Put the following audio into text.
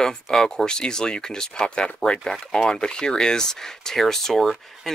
Of course, easily you can just pop that right back on. But here is Terrorsaur, and